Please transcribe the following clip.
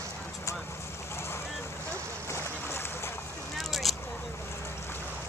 Which one? The both ones. Because now we're in colder water.